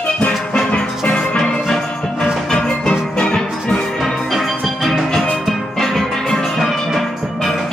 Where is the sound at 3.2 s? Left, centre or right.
Centre.